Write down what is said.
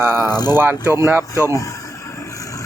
เมื่อวานจมนะครับจม